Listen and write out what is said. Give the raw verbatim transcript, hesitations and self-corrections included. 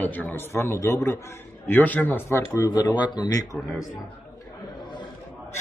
Rađeno je stvarno dobro. I još jedna stvar koju verovatno niko ne zna.